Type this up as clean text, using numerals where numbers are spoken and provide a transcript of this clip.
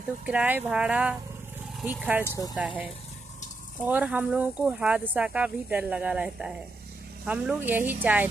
तो किराए भाड़ा ही खर्च होता है और हम लोगों को हादसा का भी डर लगा रहता है। हम लोग यही चाहते।